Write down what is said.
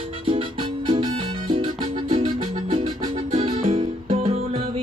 (no speech)